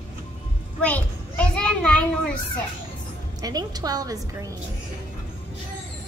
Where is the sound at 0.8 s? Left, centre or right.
Centre.